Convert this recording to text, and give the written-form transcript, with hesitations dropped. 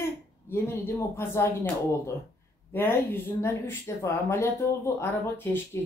Yemin ediyorum o pazar yine oldu. Ve yüzünden 3 defa ameliyat oldu. Araba keşke.